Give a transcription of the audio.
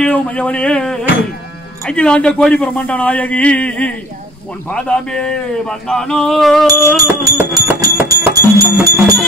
உமையவளே, அகிலாண்ட கோடி பிரம்மாண்ட நாயகி, உன் பாதாமே வந்தானோ.